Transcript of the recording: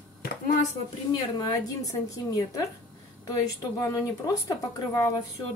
Масло примерно 1 сантиметр, то есть чтобы оно не просто покрывало все.